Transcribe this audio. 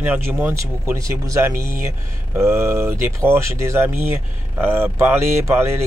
Du monde, si vous connaissez vos amis, des proches, des amis, parlez les.